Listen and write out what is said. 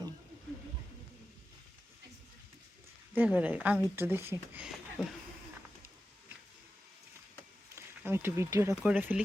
দেখো, আমি একটু দেখি, আমি একটু ভিডিওটা করে ফেলি।